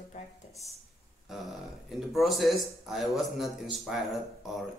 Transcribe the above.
Practice. In the process, I was not inspired or